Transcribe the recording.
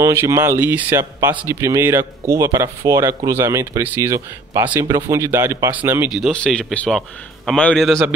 Longe, malícia, passe de primeira, curva para fora, cruzamento preciso, passe em profundidade, passe na medida. Ou seja, pessoal, a maioria das